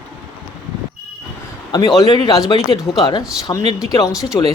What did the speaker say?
আমি অলরেডি রাজবাড়িতে ঢোকার সামনের দিকের অংশে চলে।